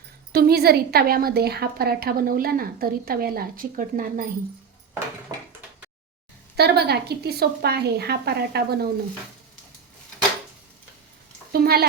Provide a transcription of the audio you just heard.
तुम्ही जरी तव्यामध्ये हा पराठा बनवला ना तरी तव्याला चिकटणार नाही. तर बघा किती सोपा आहे हा पराठा बनवणं. तुम्हाला.